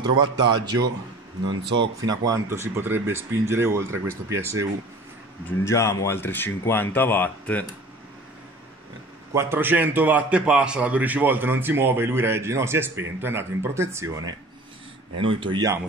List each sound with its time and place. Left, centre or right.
0.1 s a man's voice: right
2.0 s a man's voice: centre
5.6 s speech: centre
9.3 s a man's voice: centre